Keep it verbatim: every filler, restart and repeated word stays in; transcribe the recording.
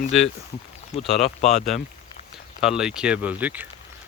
Şimdi bu taraf badem. Tarla ikiye böldük.